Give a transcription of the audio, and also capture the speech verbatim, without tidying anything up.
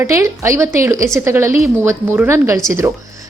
ಪಟೇಲ್ ಐವತ್ತೇಳು ಎಸೆತಗಳಲ್ಲಿ ಮೂವತ್ಮೂರು ರನ್ ಗಳಿಸಿದರು.